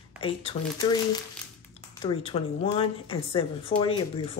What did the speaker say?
823, 321, and 740, a beautiful.